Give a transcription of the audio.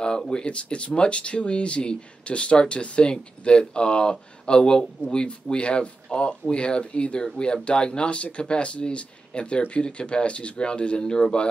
It's much too easy to start to think that oh well, we have diagnostic capacities and therapeutic capacities grounded in neurobiology.